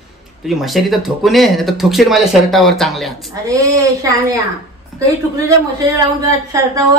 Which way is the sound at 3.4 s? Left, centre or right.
Centre.